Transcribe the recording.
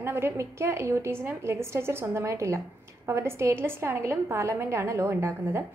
കാരണം അവർ മിക്ക UTസിനും ലെജിസ്ലേച്ചർ സ്വന്തമായിട്ടില്ല. അപ്പോൾ അവരുടെ സ്റ്റേറ്റ് ലിസ്റ്റിലാണെങ്കിലും പാർലമെൻറ്റാണ് ലോ ഉണ്ടാക്കുന്നത്.